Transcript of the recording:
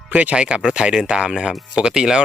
เพื่อใช้กับรถไถเดินตามนะครับ ปกติแล้ว